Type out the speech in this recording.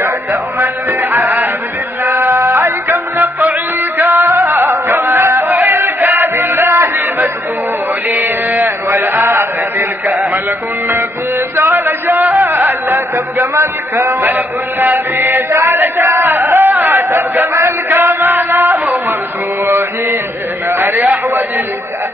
دوما بحمد الله. أي كم نقعك، كم نقعك بالله مشغولين، والآخرة تلك ملك النفيس علشان لا تبقى ملكا، ملك النفيس علشان لا تبقى ملكا، ما ناموا ممسوحين أريح وجهك.